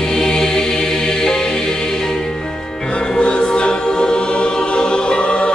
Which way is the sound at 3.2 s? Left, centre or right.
Left.